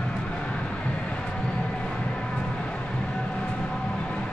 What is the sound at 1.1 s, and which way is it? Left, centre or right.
Vehicle, centre.